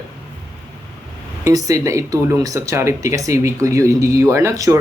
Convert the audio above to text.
Instead na itulong sa charity kasi you are not sure.